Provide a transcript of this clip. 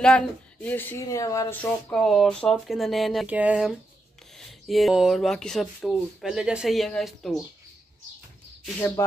फिलहाल ये सीन है हमारा शॉप का, और शॉप के अंदर नया नया क्या है हम ये, और बाकी सब तो पहले जैसा ही है गाइस। तो यह।